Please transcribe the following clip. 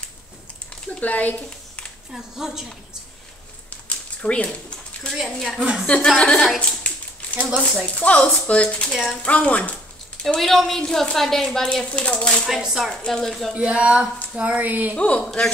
Look like. I love Japanese food. It's Korean. Korean, yeah. Yes. Sorry, I'm sorry. It looks like close, but wrong one. And we don't mean to offend anybody if we don't like it. I'm sorry. That lives over there. Yeah, sorry. Ooh, they're